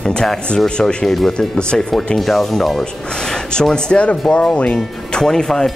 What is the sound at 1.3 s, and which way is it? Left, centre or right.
Speech, left.